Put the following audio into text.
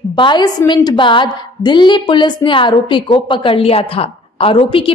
22 minute बाद Delhi police ने आरोपी को पकड़ लिया था। आरोपी की